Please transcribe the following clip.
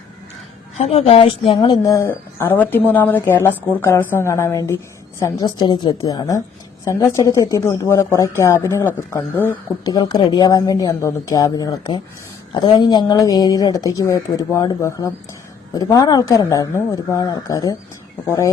Hello guys, ഞങ്ങൾ ഇന്ന് 63-ാമത് Kerala school കലോത്സവം കാണാൻ വേണ്ടി സെൻട്രൽ സ്റ്റേഡിയത്തിലെത്തിയതാണ്. സെൻട്രൽ സ്റ്റേഡിയത്തിൽ എത്തിയപ്പോൾ ഇതുപോലെ കുറേ ക്യാബിനുകളൊക്കെ കണ്ടു. കുട്ടികൾക്ക് റെഡിയാവാൻ വേണ്ടിയാണെന്ന് തോന്നുന്നു ക്യാബിനുകളൊക്കെ. അത് കഴിഞ്ഞ് ഞങ്ങൾ വേദിയുടെ അടുത്തേക്ക് പോയപ്പോൾ ഒരുപാട് ബഹളം, ഒരുപാട് ആൾക്കാരുണ്ടായിരുന്നു. ഒരുപാട് ആൾക്കാർ കുറേ.